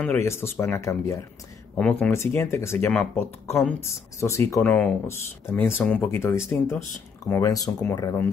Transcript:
Android estos van a cambiar. Vamos con el siguiente, que se llama PodComms. Estos iconos también son un poquito distintos. Como ven, son como redonditos.